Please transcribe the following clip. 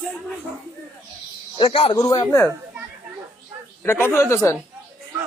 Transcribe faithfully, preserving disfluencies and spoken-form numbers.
এটা কার গরু ভাই আপনার? এটা কত যাইতেছেন?